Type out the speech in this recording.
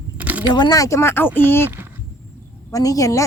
เดี๋ยววันหน้าจะมาเอาอีก วันนี้เย็นแล้ว